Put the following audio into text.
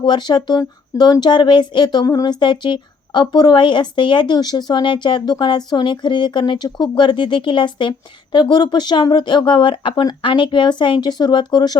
वर्षातून 2-4 वेळेस येतो, म्हणूनच त्याची अपूर्वाई असते. या दिवशी सोन्याच्या दुकानात सोने खरेदी करण्याची खूप गर्दी देखील असते. तर गुरुपुष्य अमृत योगावर आपण अनेक व्यवसायांची सुरुवात करू शकतो.